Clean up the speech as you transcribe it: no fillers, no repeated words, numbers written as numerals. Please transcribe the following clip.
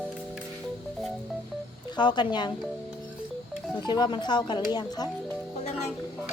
เข้ากันยัง หนูคิดว่ามันเข้ากันหรือยังคะ คนยังไง